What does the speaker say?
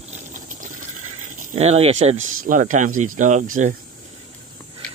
And like I said, a lot of times these dogs are